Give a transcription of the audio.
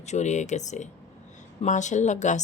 ছড়িয়ে গেছে। মাশাল্লাহ গাছ।